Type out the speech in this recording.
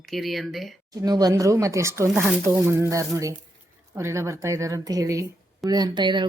ಕಿರಿ ಅಂದೆ. ಇನ್ನೂ ಬಂದರು ಮತ್ತು ಎಷ್ಟೊಂದು ಹಣ್ಣು ತೊಗೊಂಬಂದಾರ ನೋಡಿ, ಅವರೆಲ್ಲ ಬರ್ತಾ ಇದಾರೆ ಅಂತ ಹೇಳಿ. ಇವಳು ಅಂತ ಇದ್ದಾಳೆ.